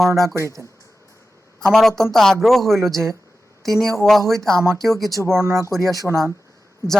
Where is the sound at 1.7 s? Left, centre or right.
Centre.